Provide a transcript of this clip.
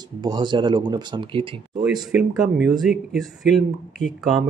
बहुत ज़्यादा लोगों ने पसंद की थी। तो इस फिल्म का म्यूज़िक इस फिल्म की।